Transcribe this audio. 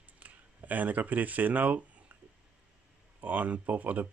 And it got pretty thin out on both of the